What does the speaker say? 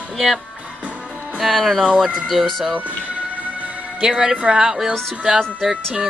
Yep. I don't know what to do, so get ready for Hot Wheels 2013.